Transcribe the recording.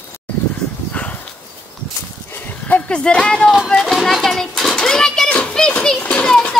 Even de Rijn over en dan kan ik lekker visjes eten.